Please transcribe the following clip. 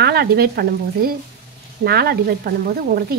நாலாக டிவைட் பண்ணும்போது உங்களுக்கு